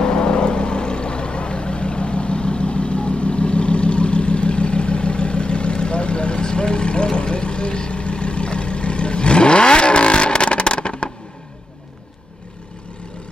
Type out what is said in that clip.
Zeitwerte 12,69.